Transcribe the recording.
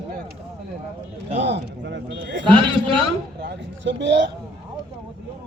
ప్రార్థిస్తున్నాం. చెప్పి.